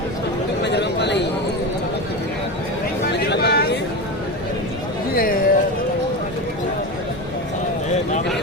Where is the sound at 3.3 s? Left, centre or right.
Left.